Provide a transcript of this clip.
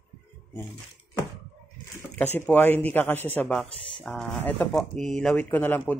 Yan. Kasi po ay hindi kakasya sa box. Ito po, ilawit ko na lang po.